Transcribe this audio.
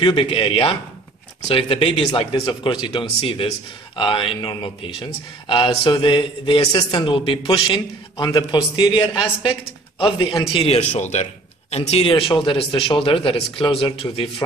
Pubic area. So if the baby is like this, of course you don't see this in normal patients. So the assistant will be pushing on the posterior aspect of the anterior shoulder. Anterior shoulder is the shoulder that is closer to the front.